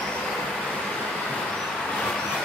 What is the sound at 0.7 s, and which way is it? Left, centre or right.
Vehicle, left.